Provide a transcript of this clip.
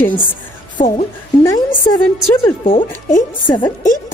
Phone 97444878.